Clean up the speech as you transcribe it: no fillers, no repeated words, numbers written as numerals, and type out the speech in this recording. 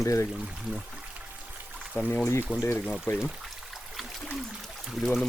இருக்கும், தண்ணி ஒழுகி கொண்டே இருக்கும். அப்பையும் இது வந்து.